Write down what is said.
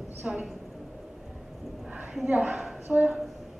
Sorry. Yeah, so yeah.